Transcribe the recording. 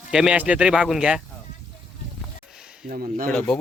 कमी असले तरी भागून घ्या. इकडं बघू.